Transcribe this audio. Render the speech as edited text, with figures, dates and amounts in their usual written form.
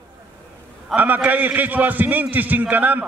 Ama kay qichwa siminchis chinkananpaq.